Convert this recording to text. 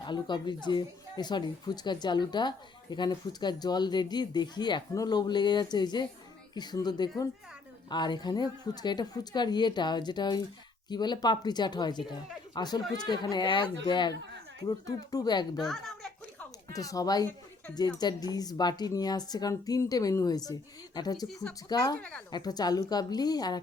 আলু কাবলির যে, সরি, ফুচকার যে আলুটা, এখানে ফুচকার জল রেডি। দেখি এখনও লোভ লেগে যাচ্ছে, এই যে কি সুন্দর দেখুন। আর এখানে ফুচকা, এটা ফুচকার ইয়েটা যেটা ওই কী বলে পাপড়ি চাট হয় যেটা, আসল ফুচকা এখানে এক ব্যাগ, পুরো টুপটুপ এক ব্যাগ। তো সবাই যে যার ডিশ বাটি নিয়ে আসছে, কারণ তিনটে মেনু হয়েছে, একটা হচ্ছে ফুচকা, একটা হচ্ছে আলু কাবলি আর।